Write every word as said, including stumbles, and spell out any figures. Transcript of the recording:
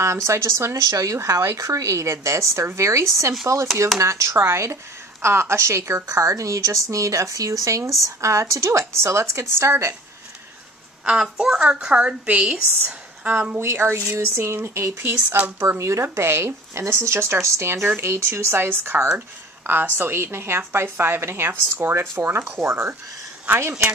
Um, so I just wanted to show you how I created this. They're very simple if you have not tried uh, a shaker card, and you just need a few things uh, to do it. So let's get started. Uh, for our card base, um, we are using a piece of Bermuda Bay, and this is just our standard A two size card, uh, so eight and a half by five and a half, scored at four and a quarter. I am